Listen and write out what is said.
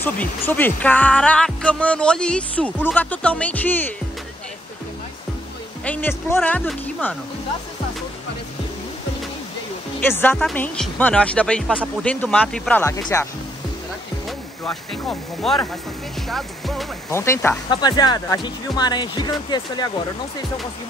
Subi, subi. Caraca, mano, olha isso. O lugar totalmente é inexplorado aqui, mano. Não dá a sensação que parece que nunca ninguém veio aqui. Exatamente. Mano, eu acho que dá pra gente passar por dentro do mato e ir pra lá. O que que você acha? Será que tem como? Eu acho que tem como. Vambora? Mas tá fechado. Vamos, ué. Vamos tentar. Rapaziada, a gente viu uma aranha gigantesca ali agora. Eu não sei se eu consegui